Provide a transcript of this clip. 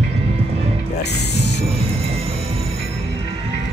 Yes.